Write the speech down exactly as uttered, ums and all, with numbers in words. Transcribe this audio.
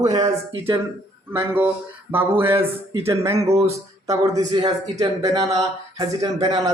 Has eaten mango, Babu has eaten mangoes. তারপর দিছি has eaten banana, has eaten banana.